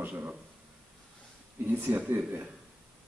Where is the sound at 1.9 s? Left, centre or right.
Right.